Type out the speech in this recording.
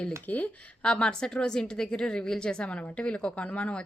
వీళ్ళకి ఆ మరుసటి రోజు ఇంటి దగ్గర రివీల్ చేసామన్నమాట. వీళ్ళకి ఒక అనుమానం.